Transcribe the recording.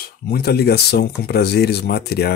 Muita ligação com prazeres materiais.